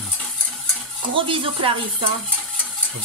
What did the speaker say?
Gros bisous Clarisse, hein.